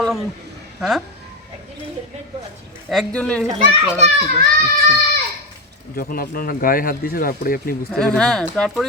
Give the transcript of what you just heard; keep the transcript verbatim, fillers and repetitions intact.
হ্যাঁ, একজনের হেলমেট পরা ছিল। আচ্ছা, যখন আপনার গায়ে হাত দিয়েছে তারপরে আপনি বুঝতে পেরেছেন? হ্যাঁ, তারপরে।